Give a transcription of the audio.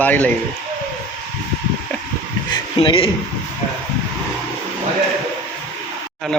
বাড়ি লাগবে নাকি? এখানে।